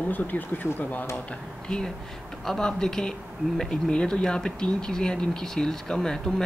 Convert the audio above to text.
होती है उसको शो करवा रहा होता है, ठीक है। तो अब आप देखें मेरे तो यहाँ पे तीन चीज़ें हैं जिनकी सेल्स कम है, तो मैं।